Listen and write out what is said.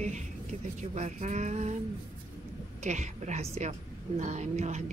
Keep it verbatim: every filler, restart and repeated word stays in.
Kita coba run. Oke, berhasil. Nah, inilah.